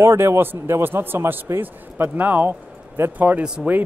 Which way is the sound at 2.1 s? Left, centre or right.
Right.